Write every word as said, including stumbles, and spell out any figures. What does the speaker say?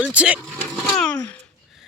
বলছে।